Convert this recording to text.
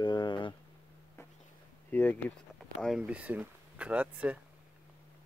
Hier gibt es ein bisschen Kratze.